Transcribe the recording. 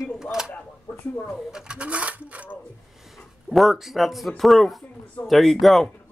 People love that one. We're too early. I'm like, you're not too early. Works. That's the proof. There you go.